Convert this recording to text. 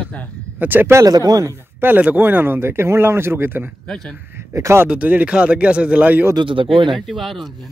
अच्छा, पहले तो कोई ना होंदे कि हुन लावने शुरू कीते ने। ये खाद उत्ते जेह्ड़ी खाद अग्गे असें लाई ओह्दे उत्ते तो कोई ना।